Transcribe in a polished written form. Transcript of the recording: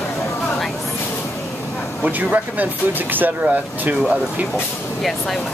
Nice. Would you recommend Foods Etc. to other people? Yes, I would.